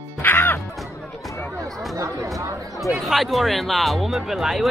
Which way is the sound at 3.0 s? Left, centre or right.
Centre.